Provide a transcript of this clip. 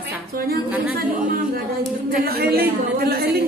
Soalnya aku Karena di nggak ada Delok eling, delok eling.